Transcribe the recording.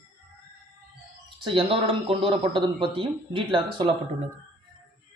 So எந்த வருடம் கொண்டு வரப்பட்டதுன்னு பற்றியும் டீட்டெயிலாக சொல்லப்பட்டுள்ளது.